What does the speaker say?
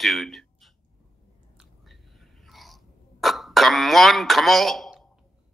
Dude. Come one, come all.